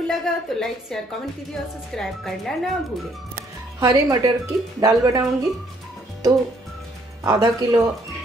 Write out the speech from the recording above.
लगा तो like share comment कीजिए और सब्सक्राइब करना ना भूलें। हरे मटर की दाल बनाऊंगी तो आधा किलो।